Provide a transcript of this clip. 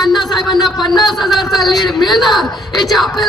अण्णासाहेबांना 50,000चा lead मिळणार याची आपल्याला.